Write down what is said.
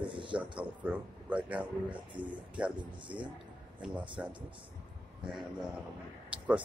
This is Jacques Taliaferro. Right now we're at the Academy Museum in Los Angeles. And of course,